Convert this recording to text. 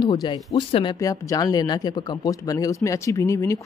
हो जाए, उस समय पे आप जान लेना कि आपका कंपोस्ट बन गया। उसमें अच्छी भीनी भीनी।